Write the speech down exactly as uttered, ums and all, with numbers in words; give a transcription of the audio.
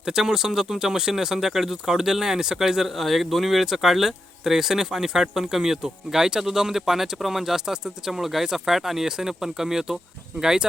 त्याच्यामुळे समजा तुमच्या मशीनने संध्याकाळी दूध काढू दिलं नाही आणि सकाळी जर अ, एक दोन्ही वेळेचं काढलं तर S N F आणि फॅट पण कमी येतो. गाईच्या दुधामध्ये पाण्याचे प्रमाण जास्त असतं, त्याच्यामुळे गाईचा फॅट आणि S N F पण कमी येतो. गाईचा.